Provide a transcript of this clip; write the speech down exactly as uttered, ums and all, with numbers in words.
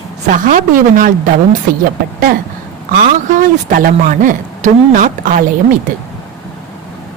சகாதேவனால் தவம் செய்யப்பட்ட ஆகாய ஸ்தலமான துங்நாத் ஆலயம் இது.